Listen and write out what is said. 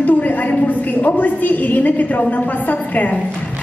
Культуры Оренбургской области Ирина Петровна Посадская.